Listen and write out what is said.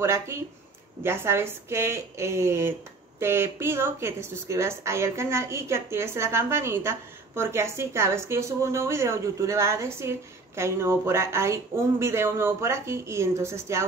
Por aquí. Ya sabes que te pido que te suscribas ahí al canal y que actives la campanita, porque así cada vez que yo subo un nuevo video, YouTube le va a decir que hay un video nuevo por aquí y entonces ya.